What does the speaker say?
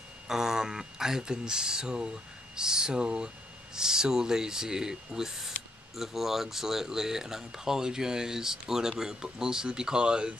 I have been so, so, so lazy with the vlogs lately, and I apologize, whatever, but mostly because